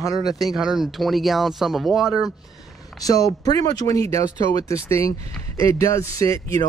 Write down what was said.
I think 120 gallons some of water. So pretty much when he does tow with this thing, it does sit, you know,